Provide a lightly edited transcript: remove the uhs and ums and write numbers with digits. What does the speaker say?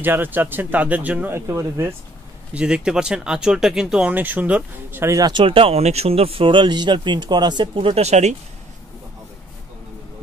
যারা চাচ্ছেন তাদের জন্য একেবারে বেস্ট। এই যে দেখতে পাচ্ছেন আঁচলটা কিন্তু অনেক সুন্দর, শাড়ির আঁচলটা অনেক সুন্দর, floral digital print করা আছে পুরোটা শাড়ি।